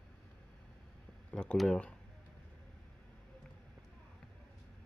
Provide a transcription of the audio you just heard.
La couleur.